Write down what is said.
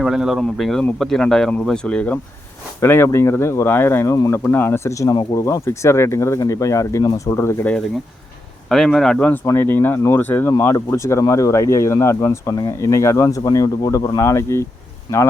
விலை நிலவரம் அப்படிங்கிறது 32,000 ரூபாய் சொல்லியிருக்கிறோம். விலை அப்படிங்கிறது ஒரு 1000 500 முன்ன பின்ன அனுசரித்து நம்ம கொடுக்குறோம். ஃபிக்ஸட் ரேட்டுங்கிறது கண்டிப்பாக யார்கிட்டையும் நம்ம சொல்கிறது கிடையாதுங்க. அதே மாதிரி அட்வான்ஸ் பண்ணிட்டீங்கன்னா 100% மாடு பிடிச்சிக்கிற மாதிரி ஒரு ஐடியா இருந்தால் அட்வான்ஸ் பண்ணுங்கள். இன்றைக்கி அட்வான்ஸ் பண்ணி விட்டு போட்டு அப்புறம் நாளைக்கு.